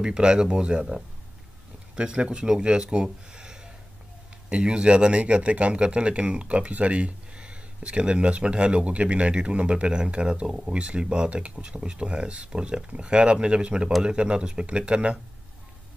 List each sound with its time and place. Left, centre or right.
0.0 s speech: right